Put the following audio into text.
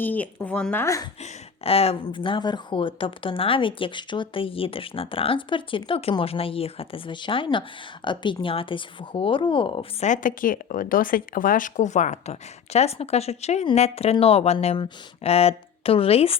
І вона наверху. Тобто навіть якщо ти їдеш на транспорті, доки можна їхати, звичайно, піднятись вгору все-таки досить важкувато. Чесно кажучи, нетренованим туристам.